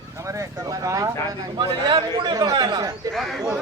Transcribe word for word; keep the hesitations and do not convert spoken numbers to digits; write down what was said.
तुम्हाला या पुढे बघायला.